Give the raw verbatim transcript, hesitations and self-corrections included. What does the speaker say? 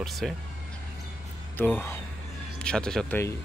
করছে। তো সাথে সাথেই।